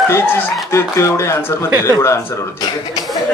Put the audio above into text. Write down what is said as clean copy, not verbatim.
त्यही चिज त्यो एउटै आन्सरमा धेरैवटा आन्सरहरू थियो क्या।